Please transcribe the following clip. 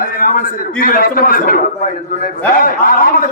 ఇది లక్ష్మణ చెరువు. ఆ రామణ.